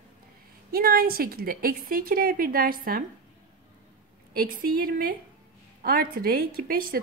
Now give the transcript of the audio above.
Yine aynı şekilde eksi 2R1 dersem eksi 20 artı R2 5 ile.